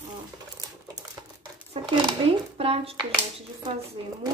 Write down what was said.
Ó. Isso aqui é bem prático, gente, de fazer.